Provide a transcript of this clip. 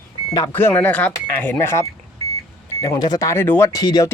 ดับเครื่องแล้วนะครับ เห็นไหมครับ เดี๋ยวผมจะสตาร์ทให้ดูว่าทีเดียว